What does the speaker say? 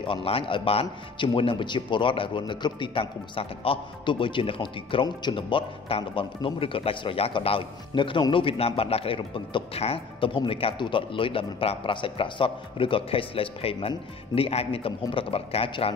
អនឡាញឲ្យបានជាមួយនឹងប្រជាពលរដ្ឋដែលរស់នៅគ្រប់ទីតាំងភូមិសាស្ត្រទាំងអស់ទោះបីជានៅក្នុងទីក្រុងជនបទតាមតំបន់ភ្នំឬក៏ដាច់ស្រយាលក៏ដោយ។នៅក្នុងនោះវៀតណាមបានដាក់ក្តីរំពឹងទុកថាទំហំនៃការទូទាត់លុយដែលមិនប្រើប្រាស់សាច់ប្រាក់សុទ្ធឬក៏ cashless payment នេះអាចមានទំហំប្រតិបត្តិការច្រើន។